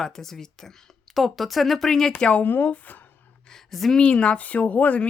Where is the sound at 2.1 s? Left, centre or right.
Left.